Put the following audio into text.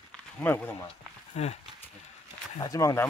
정말 고생 많았어요. 예. 마지막 남.